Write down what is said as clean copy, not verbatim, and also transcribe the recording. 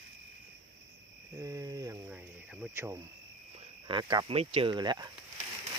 เอ๊ยยังไงท่านผู้ชม หากลับไม่เจอแล้ว